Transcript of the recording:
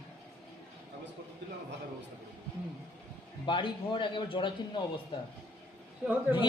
কাগজপত্র দিলে আমরা ভাতার ব্যবস্থা করে দেবো। বাড়ি ঘর একেবারে জরাজীর্ণ অবস্থা। সে হতে পারে।